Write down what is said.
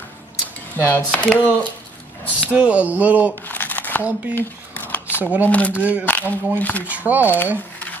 Now it's still a little clumpy, so what I'm going to do is I'm going to try